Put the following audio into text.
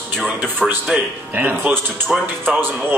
During the first day, and close to 20,000 more.